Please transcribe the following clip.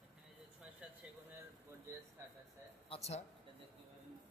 এখানে যে 6-7 সেগুনের গর্জিয়াস খাট আছে। আচ্ছা। এটা দেখতে পারেন।